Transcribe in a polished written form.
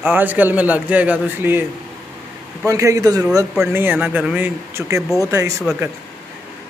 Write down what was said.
आजकल में लग जाएगा, तो इसलिए पंखे की तो ज़रूरत पड़नी है ना, गर्मी चूँकि बहुत है इस वक्त।